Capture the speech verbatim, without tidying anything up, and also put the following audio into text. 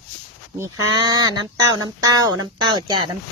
นี่ค่ะ น้ำเต้า น้ำเต้า น้ำเต้าจ้าน้ำ